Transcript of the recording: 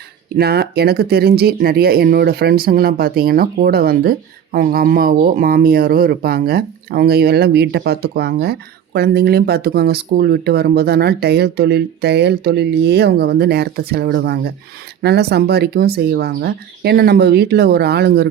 எனக்கு தெரிஞ்சு நிறைய என்னோடய ஃப்ரெண்ட்ஸுங்கெல்லாம் பார்த்திங்கன்னா கூட வந்து அவங்க அம்மாவோ மாமியாரோ இருப்பாங்க. அவங்க எல்லாம் வீட்டை பார்த்துக்குவாங்க, குழந்தைங்களையும் பார்த்துக்குவாங்க ஸ்கூல் விட்டு வரும்போது. அதனால் தையல் தொழிலையே அவங்க வந்து நேரத்தை செலவிடுவாங்க. நல்லா சம்பாதிக்கவும் செய்வாங்க. ஏன்னா நம்ம வீட்டில் ஒரு ஆளுங்க.